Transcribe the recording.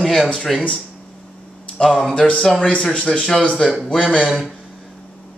Hamstrings. There's some research that shows that women